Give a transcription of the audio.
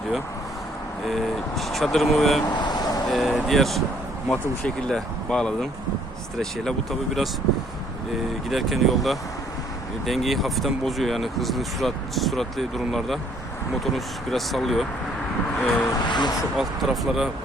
Ediyor. Çadırımı ve diğer matı bu şekilde bağladım streçiyle. Bu tabi biraz giderken yolda dengeyi hafiften bozuyor. Yani hızlı süratli durumlarda motorunuz biraz sallıyor. Bunu şu alt taraflara.